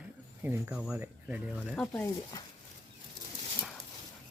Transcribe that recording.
ఇది ఇంకా అవ్వాలి, రెడీ అవ్వాలి. ఇది.